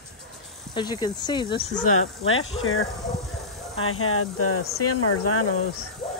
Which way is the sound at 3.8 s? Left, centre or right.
Left.